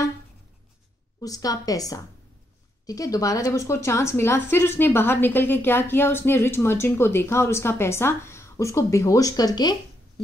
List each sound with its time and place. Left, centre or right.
1.2 s a woman's voice: centre